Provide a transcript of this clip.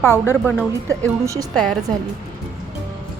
Powder बनवली तर एवढीशीच तयार झाली.